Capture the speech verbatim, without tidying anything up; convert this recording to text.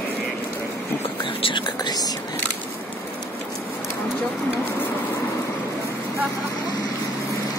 О, какая овчарка красивая.